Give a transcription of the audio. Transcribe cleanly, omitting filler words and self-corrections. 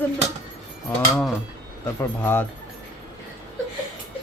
ও, তারপর ভাত।